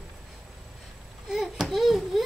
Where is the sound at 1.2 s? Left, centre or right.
Centre.